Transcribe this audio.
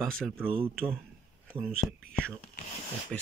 Pasa el producto con un cepillo.